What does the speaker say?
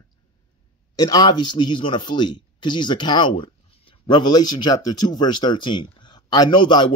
And obviously he's going to flee because he's a coward. Revelation chapter 2, verse 13. I know thy